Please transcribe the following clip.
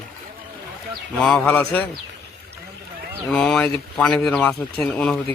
মামা ভালো আছে? মামা এই যে পানির ভিতরে মাছ হচ্ছেন, অনুভূতি।